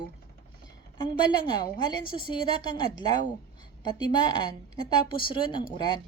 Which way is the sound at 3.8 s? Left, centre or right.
Centre.